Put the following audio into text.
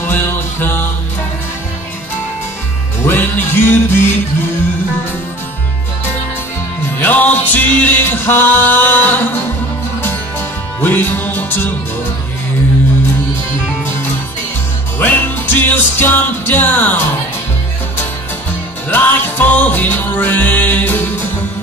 Will come when you be blue. Your cheating heart will turn on you. When tears come down like falling rain.